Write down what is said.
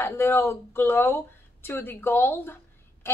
That little glow to the gold.